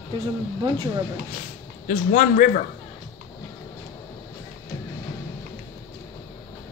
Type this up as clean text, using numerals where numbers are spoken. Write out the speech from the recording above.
There's a bunch of rivers. There's one river.